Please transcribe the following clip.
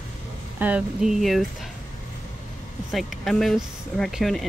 of the youth. It's like a moose, raccoon,